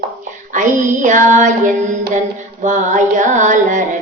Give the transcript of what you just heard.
ஐயா எந்தன் வாயால்.